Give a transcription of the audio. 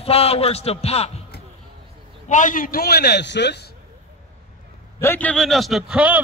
Fireworks to pop. Why you doing that, sis? They giving us the crumbs.